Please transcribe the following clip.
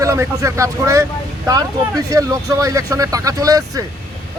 পেলাম 21-এর কাজ করে, তার 24-এর লোকসভা ইলেকশনের টাকা চলে এসছে।